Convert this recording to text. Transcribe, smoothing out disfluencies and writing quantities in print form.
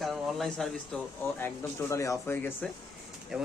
কারণ online service তো একদম টোটালি অফ হয়ে গেছে। এবং